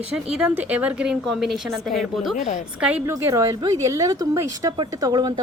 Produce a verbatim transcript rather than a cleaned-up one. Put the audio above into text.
ಇದಂತೂ ever green combination ಅಂತ ಹೇಳ್ಬೋದು. Sky ಬ್ಲೂಗೆ royal blue. ಇದೆಲ್ಲರೂ ತುಂಬಾ ಇಷ್ಟಪಟ್ಟು ತಗೊಳ್ಳುವಂತ.